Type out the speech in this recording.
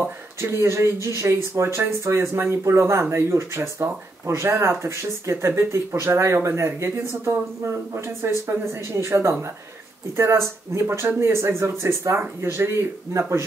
Czyli jeżeli dzisiaj społeczeństwo jest manipulowane już przez to, pożera te wszystkie, te byty ich pożerają energię, więc no to społeczeństwo jest w pewnym sensie nieświadome. I teraz niepotrzebny jest egzorcysta, jeżeli na poziomie